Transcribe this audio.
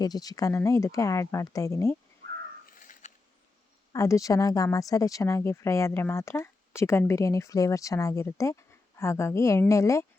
KG ಚಿಕನನ್ನು ಇದಕ್ಕೆ add ಮಾಡ್ತಾಯಿದ್ದೀನಿ. ಅದು ಚೆನ್ನಾಗಿ ಆ ಮಸಾಲೆ ಚೆನ್ನಾಗಿ ಫ್ರೈ ಆದರೆ ಮಾತ್ರ ಚಿಕನ್ ಬಿರಿಯಾನಿ ಫ್ಲೇವರ್ ಚೆನ್ನಾಗಿರುತ್ತೆ. ಹಾಗಾಗಿ ಎಣ್ಣೆಯಲ್ಲೇ.